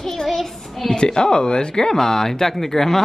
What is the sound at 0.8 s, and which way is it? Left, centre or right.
A woman's voice, left.